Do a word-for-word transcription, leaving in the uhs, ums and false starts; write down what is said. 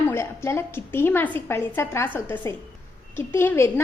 त्यामुळे आपल्याला कितीही मासिक पाळीचा त्रास होत असेल, कितीही वेदना.